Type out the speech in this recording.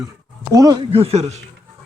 Onu gösterir.